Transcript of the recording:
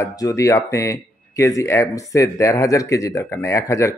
যদি আপনি কেজি সে 1500 কেজি দরকার নেই, 1000।